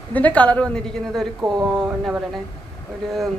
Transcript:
ഇതിന്റെ കളർ വന്നിരിക്കുന്നത് ഒരു എന്നാ പറയണേ, ഒരു